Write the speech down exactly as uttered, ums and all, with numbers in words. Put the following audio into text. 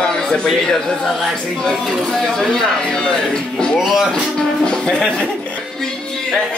Se podívejte, co se tak svítí. Vole.